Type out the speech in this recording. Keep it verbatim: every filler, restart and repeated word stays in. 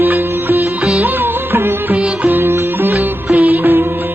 (no speech)